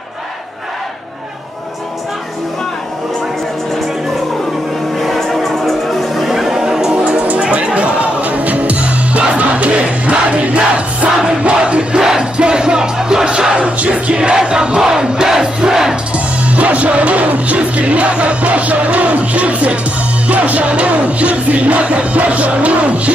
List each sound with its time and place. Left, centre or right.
4.9 s music: centre
7.1 s music: right
11.1 s music: right
12.0 s music: centre
13.6 s music: right
14.3 s crowd: centre
16.4 s music: right